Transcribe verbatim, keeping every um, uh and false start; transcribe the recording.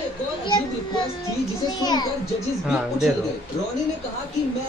एक और अजीब रिक्वेस्ट थी जिसे सुनकर जजेस भी उछल हाँ, दे दो। गए। रोनी ने कहा कि मैं।